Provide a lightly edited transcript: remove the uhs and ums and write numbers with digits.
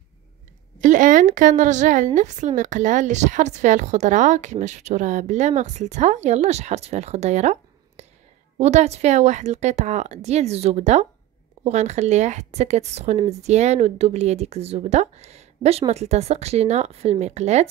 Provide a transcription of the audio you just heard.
الآن كنرجع لنفس المقله اللي شحرت فيها الخضرة، كما شفتوا راه بلا ما غسلتها يلا شحرت فيها الخضيره، وضعت فيها واحد القطعة ديال الزبدة وغنخليها حتى كتسخن مزيان وتذوب ليا ديك الزبدة باش ما تلتصقش لينا في المقلاة.